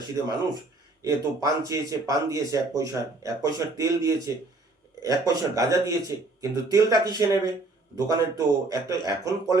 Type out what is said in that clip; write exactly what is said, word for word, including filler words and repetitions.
মানুষ, এ তো পান চেয়েছে, পান দিয়েছে এক পয়সার, এক পয়সার তেল দিয়েছে, এক পয়সার গাঁজা দিয়েছে, কিন্তু তেলটা কিসে নেবে? দোকানের তো একটা এখন।